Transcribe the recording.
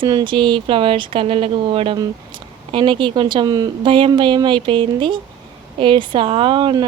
నుంచి ఫ్లవర్స్ కళ్ళలకు పోవడం, ఆయనకి కొంచెం భయం భయం అయిపోయింది, ఏడుస్తూ ఉన్నాడు.